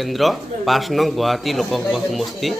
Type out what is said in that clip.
কেন্দ্ৰ 5 নং গুৱাহাটী লোকসভা সমষ্টি।